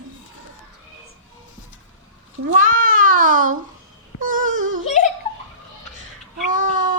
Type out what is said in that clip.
Wow!